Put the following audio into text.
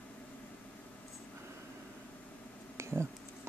Okay.